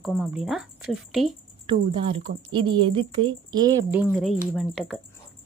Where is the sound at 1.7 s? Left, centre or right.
Centre.